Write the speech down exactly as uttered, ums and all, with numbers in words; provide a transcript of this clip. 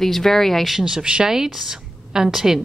These variations of shades and tint.